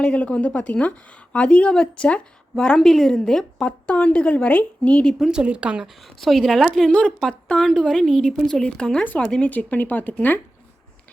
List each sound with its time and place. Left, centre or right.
0.0 s speech: centre
5.2 s speech: centre
6.1 s speech: centre; by 10.4 s left